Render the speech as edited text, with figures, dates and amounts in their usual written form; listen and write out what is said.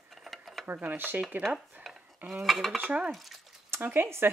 We're going to shake it up and give it a try. Okay, so